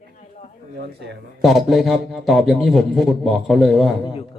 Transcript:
ตอบเลยครับ ตอบอย่างที่ผมพูดบอกเขาเลยว่า